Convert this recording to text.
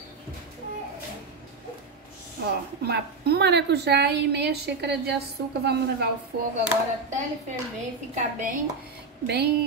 Ó, um maracujá e meia xícara de açúcar. Vamos levar ao fogo agora até ele ferver e ficar bem, bem.